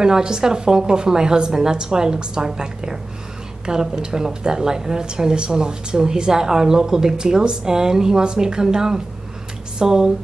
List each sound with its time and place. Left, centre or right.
0.0 s a woman's voice: centre